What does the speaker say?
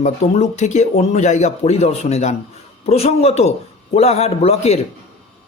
বা তমলুক থেকে অন্য জায়গা পরিদর্শনে যান। প্রসঙ্গত, কোলাঘাট ব্লকের।